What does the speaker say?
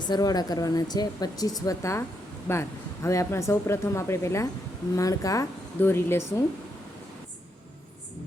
સરવાળા કરવાના છે 25 વત્તા 12. હવે આપણા સૌપ્રથમ આપણે પહેલાં મણકા દોરી લેશું.